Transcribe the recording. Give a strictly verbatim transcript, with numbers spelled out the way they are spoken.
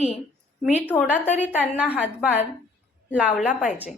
मी थोडा तरी त्यांना हातभार लावला पाहिजे.